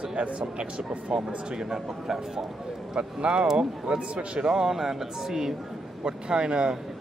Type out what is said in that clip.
To add some extra performance to your netbook platform. But now let's switch it on and let's see what kind of